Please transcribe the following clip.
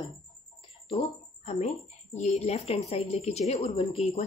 1। तो हमें ये left hand side लेके चले और 1 के इक्वल।